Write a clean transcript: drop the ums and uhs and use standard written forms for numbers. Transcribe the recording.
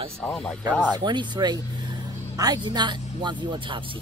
Oh my God. I was 23. I did not want the autopsy.